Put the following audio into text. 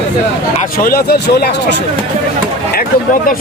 আর শৈল আছে, শৈল 800, একদম বদলা।